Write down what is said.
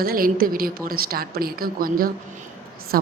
தான் length video போட start பண்ணியிருக்கேன். கொஞ்சம்.